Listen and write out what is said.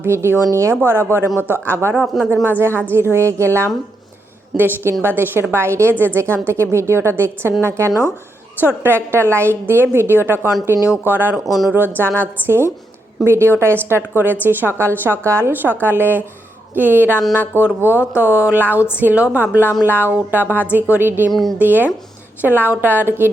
Video নিয়ে বরাবরের মতো আবারও আপনাদের মাঝে হাজির হয়ে গেলাম। দেশ কিংবা দেশের বাইরে যে যেখান থেকে ভিডিওটা দেখছেন না কেন, ছোট্ট একটা লাইক দিয়ে ভিডিওটা কন্টিনিউ করার অনুরোধ জানাচ্ছি। ভিডিওটা স্টার্ট করেছি সকাল সকাল। সকালে কি রান্না করব, তো লাউ ছিল, ভাবলাম লাউটা ভাজি করি ডিম দিয়ে। সে লাউটা আর কি।